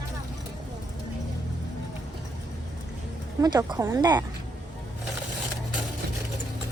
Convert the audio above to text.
Muab cov khoom ntej.